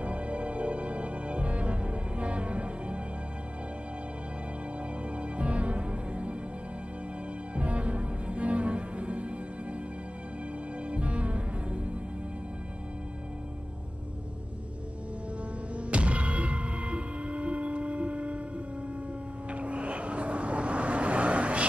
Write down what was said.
(no speech)